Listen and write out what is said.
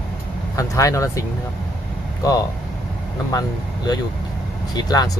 พันท้ายนรสิงห์นะครับ ก็ น้ำมันเหลืออยู่ ขีดล่าง